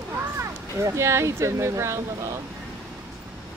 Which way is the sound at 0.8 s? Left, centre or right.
Right.